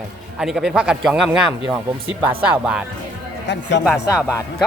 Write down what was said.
อันนี้ก็เป็นผักกาดจองงามๆ พี่น้องผม 10 บาท 20 บาท 10 บาท 20 บาท